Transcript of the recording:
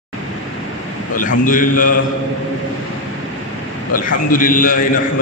الحمد لله، الحمد لله نحمده.